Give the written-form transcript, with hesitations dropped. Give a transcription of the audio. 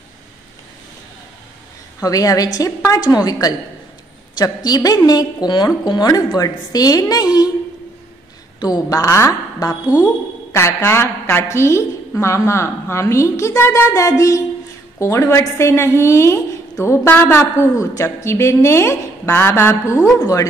હવે આવે છે પાંચમો વિકલ્પ. ચક્કીબેનને કોણ કોણ વઢશે નહીં? તો બા, બાપુ, કાકા, કાકી, મામા, મામી કે દાદા, દાદી? કોણ વઢશે નહીં? તો બા બાપુ. ચક્કીબેનને બા બાપુ.